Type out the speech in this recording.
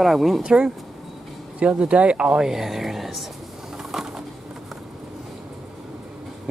I went through the other day. Oh yeah, there it is.